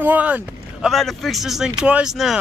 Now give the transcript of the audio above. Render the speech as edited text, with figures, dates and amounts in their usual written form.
One! I've had to fix this thing twice now.